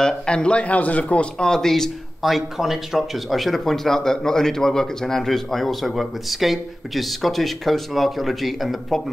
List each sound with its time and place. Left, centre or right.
0.0 s a man's voice: centre
2.2 s speech: centre